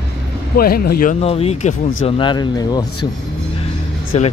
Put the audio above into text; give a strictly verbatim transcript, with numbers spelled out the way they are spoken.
Bueno, yo no vi que funcionara el negocio. Se les